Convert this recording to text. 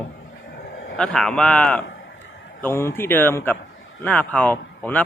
ถ้าถามว่า ลงที่เดิมกับหน้าเพลาผมหน้า